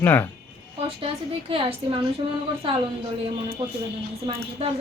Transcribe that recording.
না। কষ্ট আছে দেখে আসছি, মানুষে মনে করছে আনন্দ লেগে মনে প্রতিবেদন আছে, মানুষের তো আর।